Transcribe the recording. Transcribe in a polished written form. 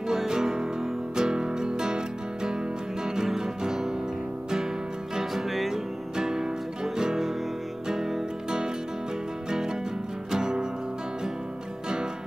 Away. Just fades away.